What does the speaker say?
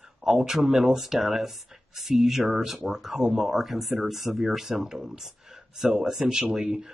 Altered mental status, seizures, or coma are considered severe symptoms. So essentially,